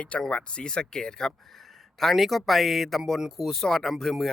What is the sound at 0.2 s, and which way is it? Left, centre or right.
Speech, left.